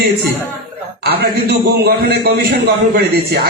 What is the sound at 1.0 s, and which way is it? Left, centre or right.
A man's voice, right.